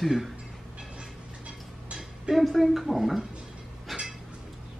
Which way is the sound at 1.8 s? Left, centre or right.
Centre.